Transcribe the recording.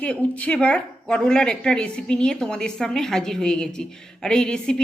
উচ্ছে বা করলার একটা রেসিপি নিয়ে তোমাদের সামনে হাজির হয়ে গেছি। আর এই রেসিপি।